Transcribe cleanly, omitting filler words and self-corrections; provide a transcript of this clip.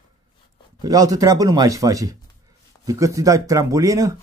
Păi altă treabă nu mai și face. Decât să-i dai trambulină.